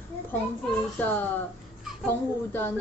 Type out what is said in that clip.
澎湖的。